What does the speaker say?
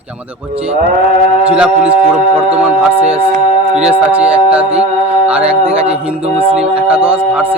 আমাদের হচ্ছে জেলা পুলিশ পূর্ব বর্ধমান ভার্সেস প্রেস আছে একটা দিক, আর একদিক আছে হিন্দু মুসলিম একাদশ ভার্সেস।